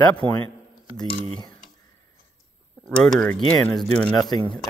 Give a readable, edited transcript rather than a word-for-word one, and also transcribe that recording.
At that point, the rotor again is doing nothing.